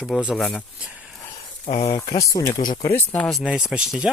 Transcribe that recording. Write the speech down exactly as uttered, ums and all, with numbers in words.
Було зелене. Е, Красуня дуже корисна, з неї смачні.